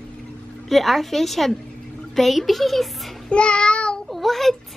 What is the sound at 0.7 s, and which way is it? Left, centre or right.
A woman's voice, centre.